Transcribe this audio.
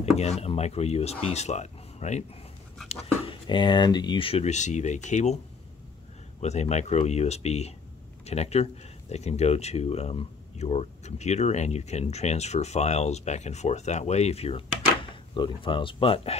Again, a micro USB slot, right? And you should receive a cable with a micro USB connector that can go to your computer, and you can transfer files back and forth that way if you're loading files. But